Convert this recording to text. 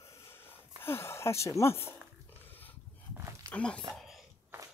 Actually, a month. A month.